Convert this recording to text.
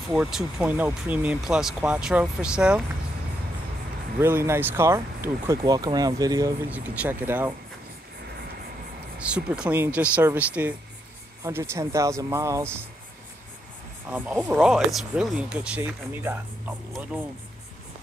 Ford 2.0 Premium Plus Quattro for sale. Really nice car. Do a quick walk around video of it. You can check it out. Super clean, just serviced it. 110,000 miles. Overall, it's really in good shape. I mean, you got a little